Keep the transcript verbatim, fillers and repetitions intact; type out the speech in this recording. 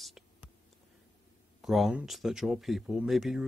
Grant that your people may be